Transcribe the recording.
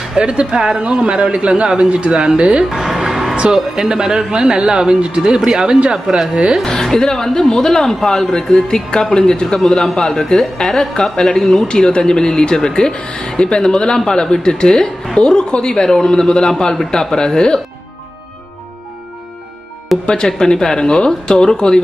எடுத்து பாருங்க, உங்கள் மரவள்ளி கிழங்கு அவிஞ்சிட்டு தாண்டு. ஸோ இந்த மரவள்ளி கிழங்கு நல்லா அவிஞ்சிட்டுது. இப்படி அவிஞ்சா பிறகு இதில் வந்து முதலாம் பால் இருக்குது, திக்காக புளிஞ்சு வச்சிருக்க முதலாம் பால் இருக்குது. அரை கப் இல்லாட்டி 125 மில்லி லிட்டர் இருக்குது. இப்போ இந்த முதலாம் பாலை விட்டுட்டு ஒரு கொதி வரணும். இந்த முதலாம் பால் விட்டா பிறகு உப்பை செக் பண்ணி பாருங்க. ஸோ ஒரு கொதி.